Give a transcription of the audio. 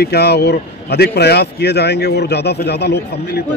क्या और अधिक प्रयास किए जाएंगे और ज़्यादा से ज़्यादा लोग सम्मिलित?